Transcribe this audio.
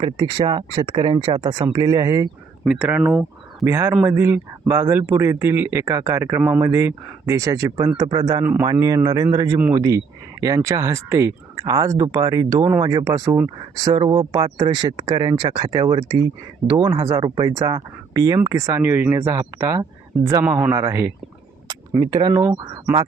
प्रतीक्षा शेतकऱ्यांची आता संपलेली आहे. मित्रांनो, बिहारमधील भागलपूर येथील एका कार्यक्रमामध्ये देशाचे पंतप्रधान माननीय नरेंद्रजी मोदी यांच्या हस्ते आज दुपारी 2 वाजेपासून सर्व पात्र शेतकऱ्यांच्या खात्यावरती 2000 रुपयाचा PM किसान योजनेचा हप्ता जमा होणार आहे. मित्रांनो,